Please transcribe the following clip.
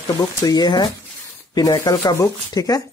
का बुक, तो ये है पिनेकल का बुक, ठीक है।